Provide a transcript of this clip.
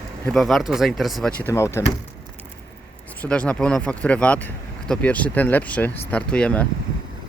Chyba warto zainteresować się tym autem. Sprzedaż na pełną fakturę VAT. Kto pierwszy, ten lepszy. Startujemy.